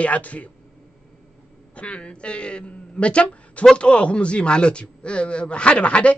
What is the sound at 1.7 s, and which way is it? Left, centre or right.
A man's voice, left.